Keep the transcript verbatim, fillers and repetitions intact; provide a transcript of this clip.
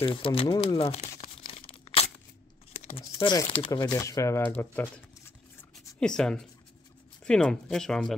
pont nulla. Szeretjük a vegyes felvágottat, hiszen finom és van benne.